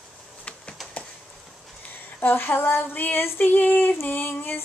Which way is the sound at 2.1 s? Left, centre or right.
Left.